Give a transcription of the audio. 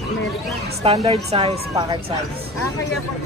America. Standard size, pocket size. Ah, kaya.